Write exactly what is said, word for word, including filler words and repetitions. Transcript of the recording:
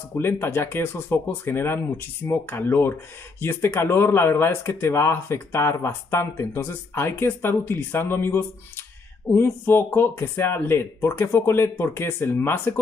Suculenta, ya que esos focos generan muchísimo calor y este calor la verdad es que te va a afectar bastante. Entonces hay que estar utilizando, amigos, un foco que sea L E D. ¿Por qué foco L E D? Porque es el más económico.